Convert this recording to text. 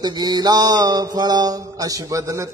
गेला फळा अशी बदलत.